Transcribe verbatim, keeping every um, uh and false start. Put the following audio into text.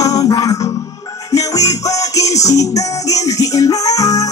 Now we fucking, she thuggin', getting loud.